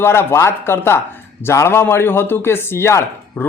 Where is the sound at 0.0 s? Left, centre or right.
Left.